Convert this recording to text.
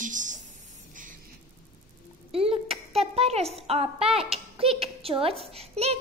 Look, the pirates are back. Quick, George, let